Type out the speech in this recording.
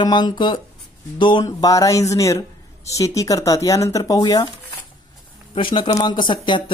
क्रमांक 2 12 इंजिनियर शेती करतात. यानंतर पाहूया प्रश्न क्रमांक 77.